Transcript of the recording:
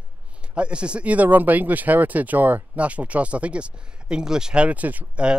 This is either run by English Heritage or National Trust. I think it's English Heritage.